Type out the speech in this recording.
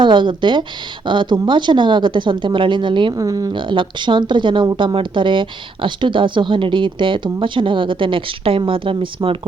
ಆಗುತ್ತೆ, ತುಂಬ ಚೆನ್ನಾಗಾಗುತ್ತೆ. ಸಂತೆಮರಳಿನಲ್ಲಿ ಲಕ್ಷಾಂತರ ಜನ ಊಟ ಮಾಡ್ತಾರೆ, ಅಷ್ಟು ದಾಸೋಹ ನಡೆಯುತ್ತೆ, ತುಂಬ ಚೆನ್ನಾಗಾಗುತ್ತೆ. ನೆಕ್ಸ್ಟ್ ಟೈಮ್ ಮಾತ್ರ ಮಿಸ್ ಮಾಡ್ಕೊ.